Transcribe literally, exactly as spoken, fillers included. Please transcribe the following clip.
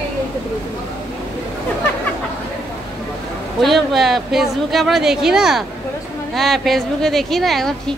ওই যে ফেসবুকে আমরা দেখি না, হ্যাঁ ফেসবুকে দেখি না, একদম ঠিক।